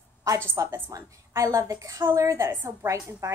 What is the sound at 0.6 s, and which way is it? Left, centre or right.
A woman's voice, right.